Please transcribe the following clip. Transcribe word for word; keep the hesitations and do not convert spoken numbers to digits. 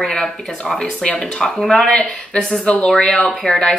Bring it up because obviously I've been talking about it. This is the L'Oreal Paradise.